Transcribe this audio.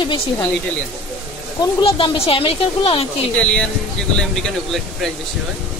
বেশি হয়? ইটালিয়ান। কোনগুলোর দাম বেশি, আমেরিকার গুলো নাকি ইটালিয়ান? যেগুলো আমেরিকান ওগুলো একটু প্রাইস বেশি হয়।